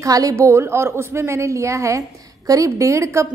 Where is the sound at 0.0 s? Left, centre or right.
Right.